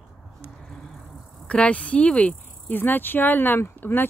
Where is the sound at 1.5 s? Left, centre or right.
Centre.